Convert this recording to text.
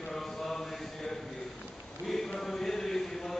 Православной Церкви. Вы проповедуете.